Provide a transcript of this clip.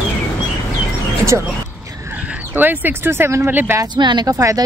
चलो तो वही 6 to 7 वाले बैच में आने का फ़ायदा।